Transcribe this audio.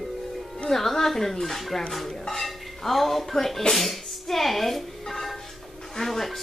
No, I'm not gonna need Gravirose. I'll put in instead. I don't like.